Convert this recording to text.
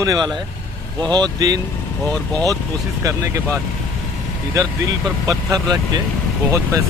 होने वाला है। बहुत दिन और बहुत कोशिश करने के बाद इधर दिल पर पत्थर रख के बहुत पैसा।